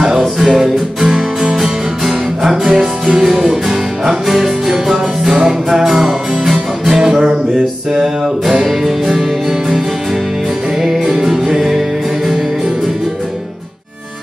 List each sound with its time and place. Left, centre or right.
0.4 s music: centre
1.6 s music: centre
8.6 s music: centre
11.1 s music: centre